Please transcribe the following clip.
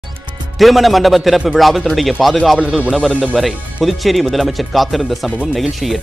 திருமண மண்டப திறப்பு விழாவில் தன்னுடைய பாதுகாவலர்கள் உணவருந்தும் வரை புதுச்சேரி முதலமைச்சர் காத்திருந்த சம்பவம் நெகிழ்ச்சியை.